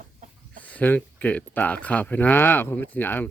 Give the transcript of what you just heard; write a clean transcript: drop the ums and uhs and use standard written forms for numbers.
สังเกตตากข้าวพี่น้อง คนไม่จะหยา